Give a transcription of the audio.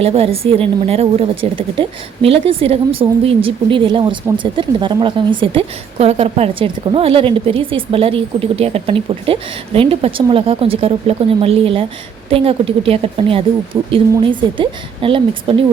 அளவு அரிசி 2 மணி நேரம் ஊற வச்சு எடுத்துக்கிட்டு மிளகு, சீரகம், சோம்பு, இஞ்சி, பூண்டு இதெல்லாம் ஒரு ஸ்பூன் சேர்த்து 2 வரமிளகாயும் சேர்த்து கொர கொரப்பாக அரைச்சி எடுத்துக்கணும். அதில் 2 பெரிய சைஸ் பல்லாரி குட்டி குட்டியாக கட் பண்ணி போட்டுட்டு 2 பச்சை மிளகா, கொஞ்சம் கருவேப்பிலை, கொஞ்சம் மல்லி இலை, தேங்காய் குட்டி குட்டியாக கட் பண்ணி அது, உப்பு, இது மூணையும் சேர்த்து நல்லா மிக்ஸ் பண்ணி.